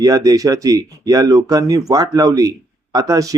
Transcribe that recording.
या देशाची या लोकांनी वाट लावली. आता.